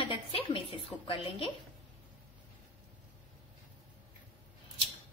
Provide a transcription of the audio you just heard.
मदद से हम इसे स्कूप कर लेंगे।